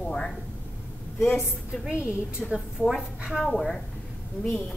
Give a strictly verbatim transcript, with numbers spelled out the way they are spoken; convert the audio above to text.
This three to the fourth power means